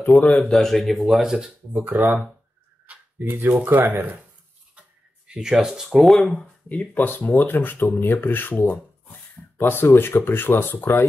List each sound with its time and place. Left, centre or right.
0.0 s speech: centre
0.6 s speech: centre
1.7 s speech: right
2.9 s a sound: right
3.5 s speech: right
4.7 s speech: centre
6.7 s speech: left